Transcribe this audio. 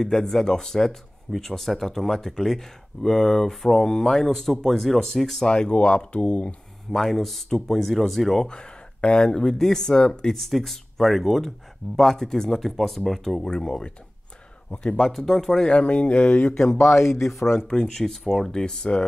That Z offset, which was set automatically, from minus 2.06 I go up to minus 2.00, and with this it sticks very good, but it is not impossible to remove it. Okay, but don't worry, I mean, you can buy different print sheets for this.